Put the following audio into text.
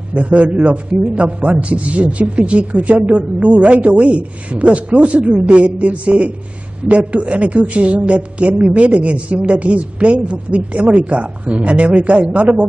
The hurdle of giving up one citizenship, which he could do right away, because closer to the date they'll say that to an accusation that can be made against him that he is playing with America, and America is not a